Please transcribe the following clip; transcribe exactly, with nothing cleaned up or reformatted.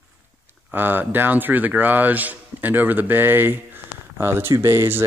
Uh, down through the garage and over the bay, uh, the two bays.